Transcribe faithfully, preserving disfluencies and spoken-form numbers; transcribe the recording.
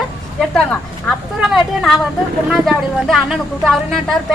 எடுத்தாங்க. அப்புறமேட்டு நான் வந்து கும்னாஞ்சாவடியில் வந்து அண்ணனை கூப்பிட்டு அவர் என்னட்டார்.